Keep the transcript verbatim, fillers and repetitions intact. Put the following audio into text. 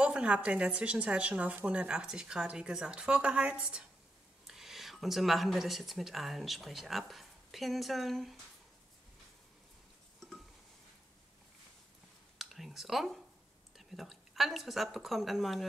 Ofen habt ihr in der Zwischenzeit schon auf hundertachtzig Grad, wie gesagt, vorgeheizt. Und so machen wir das jetzt mit allen, sprich abpinseln. Ringsum, damit auch alles, was abbekommt an Manuel.